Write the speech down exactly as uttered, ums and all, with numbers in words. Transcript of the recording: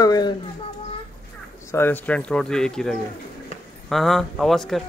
सारे स्टैंड तोड़ दिए, एक ही रह गए। हाँ हाँ आवाज़ कर।